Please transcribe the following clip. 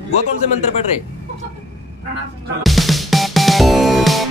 वो कौन से मंत्र पढ़ रहे?